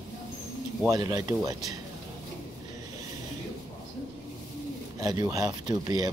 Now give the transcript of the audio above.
Why did I do it? And you have to be able